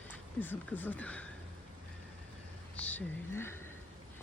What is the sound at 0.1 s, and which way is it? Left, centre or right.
Speech, centre.